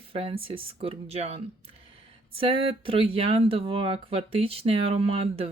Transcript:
Френсіс Куркджан. Це трояндово-акватичний аромат.